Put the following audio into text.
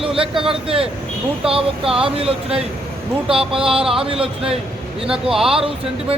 లెక్క కడితే 101 హామీలు వచ్చినాయి, 116 హామీలు వచ్చినాయి. ఈయనకు 6 సెంటిమెంట్.